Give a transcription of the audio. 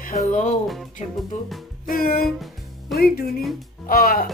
Hello, Boo. Hello. What are you doing here?